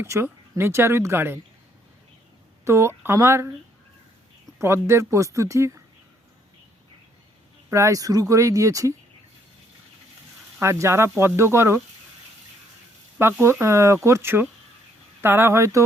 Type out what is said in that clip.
দেখছো nature with garden. তো আমার পদ্মের প্রস্তুতি প্রায় শুরু করেই দিয়েছি। আর যারা পদ্ম করো বা করছো তারা হয়তো।